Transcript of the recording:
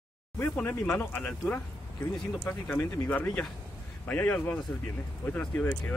Voy a poner mi mano a la altura que viene siendo prácticamente mi barbilla. Mañana ya los vamos a hacer bien, ¿eh? Ahorita las quiero ver que